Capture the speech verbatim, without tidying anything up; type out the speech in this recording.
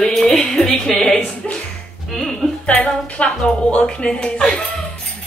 Lige, lige knæhasen. Mm. Der er noget klamt over ordet knæhase.